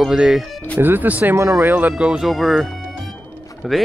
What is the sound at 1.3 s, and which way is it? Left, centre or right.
Speech, right.